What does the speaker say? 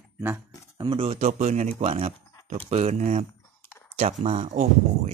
นะแล้วมาดูตัวปืนกันดีกว่านะครับ ตัวปืนนะครับ จับมาโอ้โห